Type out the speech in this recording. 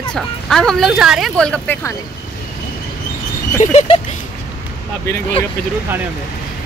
अच्छा, अब हम लोग जा रहे हैं गोलगप्पे खाने। भाभी ने गोलगप्पे जरूर खाने होंगे।